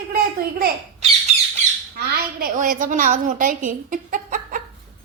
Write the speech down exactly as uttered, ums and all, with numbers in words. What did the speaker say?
इकडे, तू इकडे. हा, इकडे. ओ, याचा पण आवाज मोठा आहे की.